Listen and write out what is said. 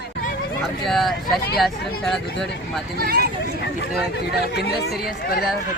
आमच्या शासकीय आश्रमशाळा दुधड माध्यमिक इथं क्रीडा केंद्रस्तरीय स्पर्धा.